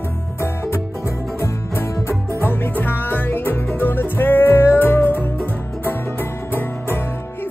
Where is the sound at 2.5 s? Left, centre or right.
Left.